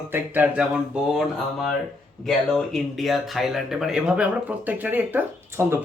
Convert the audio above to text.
প্রত্যেকটার যেমন বোন আমার গেল ইন্ডিয়া থাইল্যান্ডে, মানে এভাবে আমরা প্রত্যেকটারই একটা ছন্দ।